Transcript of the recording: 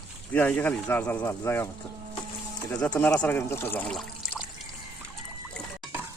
দিয়া হয়ে খালি যার যার যার জায়গা মতো। এটা যত নাড়াচাড়া করবেন তত ঝামেলা।